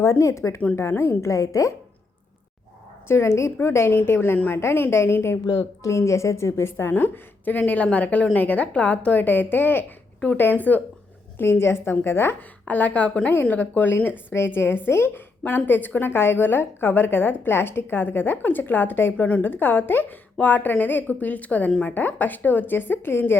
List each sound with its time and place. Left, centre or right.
0.0 s speech: left
0.8 s a woman's voice: left
1.2 s a woman's voice: left
3.1 s a woman's voice: left
5.8 s a woman's voice: left
9.2 s a woman's voice: left
11.3 s a woman's voice: left
12.6 s a woman's voice: left
14.3 s a woman's voice: left